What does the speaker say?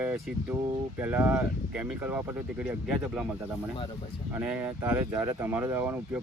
સીધું પહેલાં કેમિકલ વાપરતો તે ઘડી 11 જબલા મળતા હતા મને. બરોબર છે. અને તારે જ્યારે તમારો દવાનો ઉપયોગ.